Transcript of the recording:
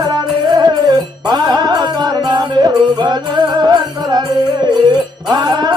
रे, भाया तार नामेरो भजन करा रे, भाया।